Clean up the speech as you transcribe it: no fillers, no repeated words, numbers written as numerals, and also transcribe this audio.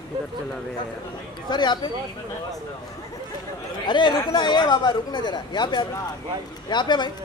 किधर चला गया यार? सर यहाँ पे। अरे रुकना है बाबा, रुकना जरा। यहाँ पे, यहाँ पे, यहाँ पे भाई।